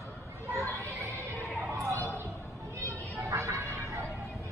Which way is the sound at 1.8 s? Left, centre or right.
Right.